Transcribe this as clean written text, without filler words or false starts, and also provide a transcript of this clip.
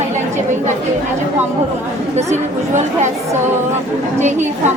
महिलांचे बहीण लाडकी योजनेचे फॉर्म भरून तसेच उज्ज्वल गॅस चेही फॉर्म.